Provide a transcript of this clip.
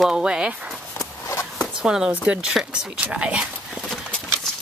Blow away. It's one of those good tricks we try.